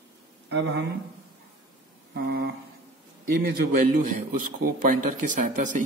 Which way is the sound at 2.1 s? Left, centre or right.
Right.